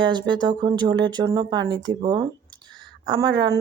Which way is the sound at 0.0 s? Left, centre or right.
Centre.